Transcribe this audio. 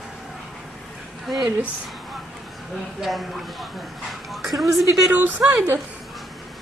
Koyarız. Renklendirir. Kırmızı biber olsaydı.